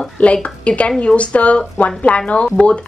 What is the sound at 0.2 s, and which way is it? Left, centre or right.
A woman's voice, left.